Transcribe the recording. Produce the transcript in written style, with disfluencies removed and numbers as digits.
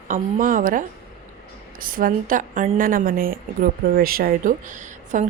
ಅಮ್ಮ ಅವರ ಸ್ವಂತ ಅಣ್ಣನ ಮನೆ ಗೃಹಪ್ರವೇಶ ಇದು.